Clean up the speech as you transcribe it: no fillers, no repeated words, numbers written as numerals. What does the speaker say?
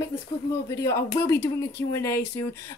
Make this quick little video. I will be doing a Q&A soon.